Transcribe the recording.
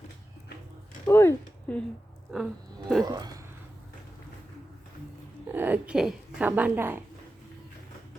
อุ้ยอ๋อ โอเคเข้าบ้านได้